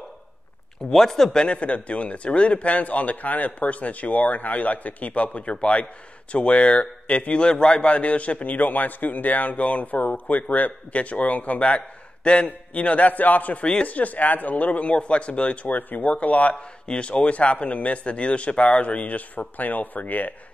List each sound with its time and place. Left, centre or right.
0.9 s speech: centre
1.4 s a man's voice: left